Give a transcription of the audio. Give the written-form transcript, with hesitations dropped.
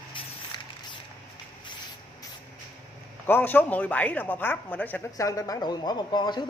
Con số 17 là bò Pháp, mình đã xịt nước sơn trên bản đùi mỗi một con xứ.